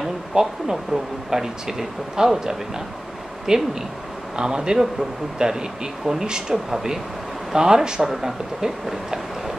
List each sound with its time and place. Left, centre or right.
0.3 s speech: right
1.3 s speech: centre